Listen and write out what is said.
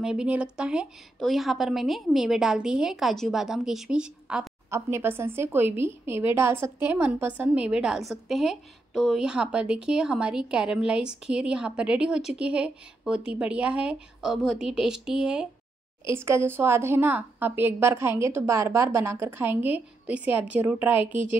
समय भी नहीं लगता है। तो यहाँ पर मैंने मेवे डाल दी है, काजू, बादाम, किशमिश। आप अपने पसंद से कोई भी मेवे डाल सकते हैं, मनपसंद मेवे डाल सकते हैं। तो यहाँ पर देखिए हमारी कैरमलाइज खीर यहाँ पर रेडी हो चुकी है। बहुत ही बढ़िया है और बहुत ही टेस्टी है। इसका जो स्वाद है ना, आप एक बार खाएंगे तो बार बार बनाकर खाएंगे। तो इसे आप ज़रूर ट्राई कीजिए।